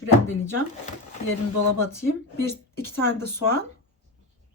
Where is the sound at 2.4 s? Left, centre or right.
Centre.